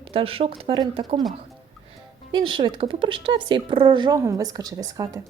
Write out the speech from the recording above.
пташок, тварин та комах. Він швидко попрощався і прожогом вискочив із хати.